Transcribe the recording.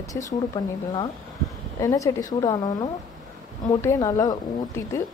வச்சு சூடு பண்ணிடலாம். எண்ணெய் சட்டி சூடானோன்னு முட்டையை நல்லா ஊற்றிட்டு.